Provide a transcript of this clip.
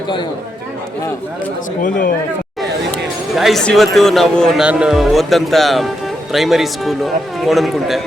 Guys, ಇವತ್ತು ನಾನು ಓದಂಥ primary school Konanakunte.